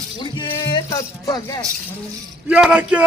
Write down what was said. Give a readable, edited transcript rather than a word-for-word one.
உனக்கே தப்பாங்க. எனக்கே.